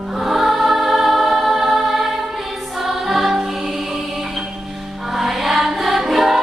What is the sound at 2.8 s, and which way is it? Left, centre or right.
Music, centre.